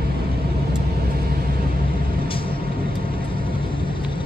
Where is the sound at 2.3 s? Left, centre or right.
Left.